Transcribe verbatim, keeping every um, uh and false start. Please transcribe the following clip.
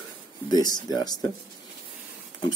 Des de astea. Am